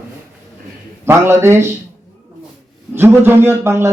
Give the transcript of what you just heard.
বাংলাদেশ যুব জমিয়ত বাংলাদেশ।